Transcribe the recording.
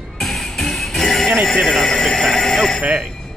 And I did it on the big back. Okay.